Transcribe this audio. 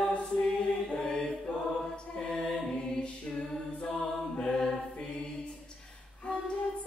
Scarcely they've got any shoes on their feet. And it's